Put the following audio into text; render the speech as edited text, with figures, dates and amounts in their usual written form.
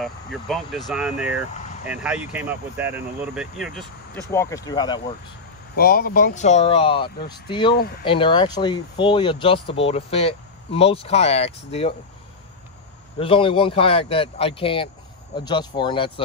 Your bunk design there and how you came up with that in a little bit. You know, just walk us through how that works. Well, all the bunks are they're steel, and they're actually fully adjustable to fit most kayaks. There's only one kayak that I can't adjust for, and that's